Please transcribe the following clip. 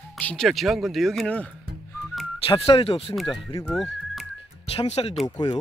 진짜 귀한 건데 여기는 잡사리도 없습니다. 그리고 참싸리도 없고요.